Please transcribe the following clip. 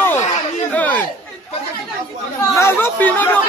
Nazofilme bino.